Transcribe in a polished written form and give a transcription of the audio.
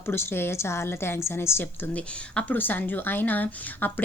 అప్పుడు శ్రేయ చాలా thanks అనేసి చెప్తుంది. అప్పుడు సంజు అయినా అప్పుడే.